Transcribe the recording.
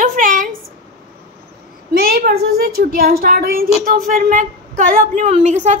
Friends, मेरी परसों से छुट्टियां स्टार्ट हुई थी, तो फिर मैं कल अपनी मम्मी के साथ।